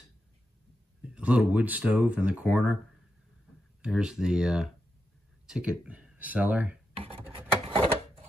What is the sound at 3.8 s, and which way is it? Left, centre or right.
Speech, centre.